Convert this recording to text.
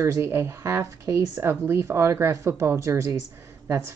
Jersey, a half case of Leaf autograph football jerseys. That's